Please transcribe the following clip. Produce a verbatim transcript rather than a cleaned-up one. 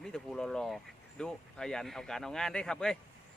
มีแต่ผู้หล่อๆดูขยันเอาการเอางานได้ครับเว้ย